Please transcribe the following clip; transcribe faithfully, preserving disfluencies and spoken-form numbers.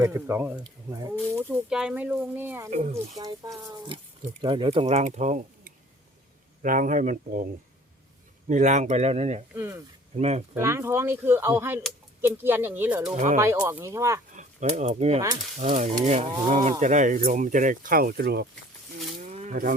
สิบสองตรงไหน โอ้ถูกใจไหมลุงเนี่ยลุงถูกใจเปล่า ถูกใจเดี๋ยวต้องล้างท้อง ล้างให้มันโป่ง นี่ล้างไปแล้วนะเนี่ย อืม เห็นไหมผม ล้างท้องนี่คือเอาให้เกรียนๆอย่างนี้เหรอลุงเอาใบออกอย่างนี้ใช่ป่ะ ไปออกเนี่ย ใช่ไหม เอออย่างเงี้ยเห็นไหมมันจะได้ลมจะได้เข้าสะดวก อืม ถ้าทำ